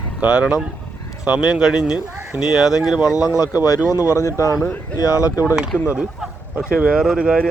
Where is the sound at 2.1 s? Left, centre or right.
Right.